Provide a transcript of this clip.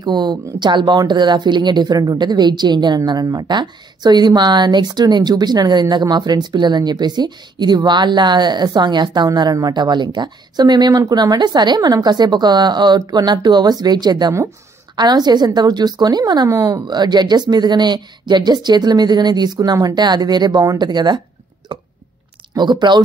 మీకు చాలా బాగుంటుంది కదా, ఆ ఫీలింగే డిఫరెంట్ ఉంటుంది, వెయిట్ చేయండి అని అన్నారనమాట. సో ఇది మా నెక్స్ట్ నేను చూపించినాను కదా ఇందాక మా ఫ్రెండ్స్ పిల్లలు అని చెప్పేసి, ఇది వాళ్ళ సాంగ్ వేస్తా ఉన్నారనమాట వాళ్ళు ఇంకా. సో మేమేమనుకున్నామంటే సరే మనం కాసేపు ఒక 1 or 2 hours wait చేద్దాము, అనౌన్స్ చేసేంతవరకు చూసుకొని మనము జడ్జెస్ మీదుగానే, జడ్జెస్ చేతుల మీదుగానే తీసుకున్నామంటే అది వేరే బాగుంటుంది కదా, ఒక ప్రౌడ్.